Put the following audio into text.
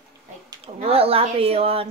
Like, what lap are you on?